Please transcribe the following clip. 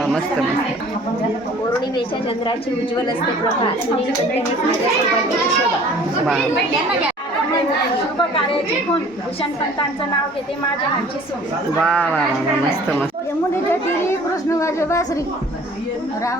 मस्त मस्त. पौर्णिमेच्या चंद्राची उज्ज्वल असते प्रभा, सुनील पंत हेच माझ्या सौभाग्याची शोभा. वा. शुभ कार्याची खून, भूषण पंतांचं नाव घेते, माझ्या सून. वा वा वा वा, मस्त मस्त. यमुनेच्या तीरी कृष्ण वाजे बासरी. राम.